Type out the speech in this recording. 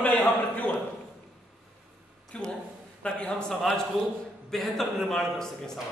मैं यहां पर क्यों आया, क्यों है? ताकि हम समाज को बेहतर निर्माण कर सकें। समाज।